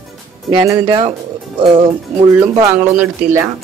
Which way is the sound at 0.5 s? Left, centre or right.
Centre.